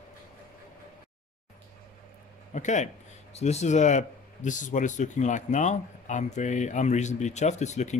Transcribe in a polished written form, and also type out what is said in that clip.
Okay, so this is what it's looking like now. I'm reasonably chuffed. It's looking